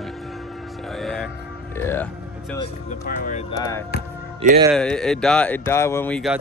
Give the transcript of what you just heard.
So yeah. Yeah. Until the part where it died. Yeah, it died. It died when we got.